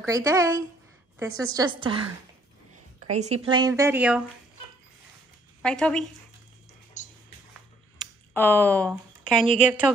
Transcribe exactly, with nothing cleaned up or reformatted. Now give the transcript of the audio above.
Great day. This was just a crazy plane video. Right, Toby? Oh, can you give Toby